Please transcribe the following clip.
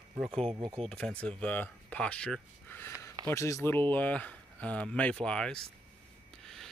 Real cool defensive posture. Bunch of these little mayflies.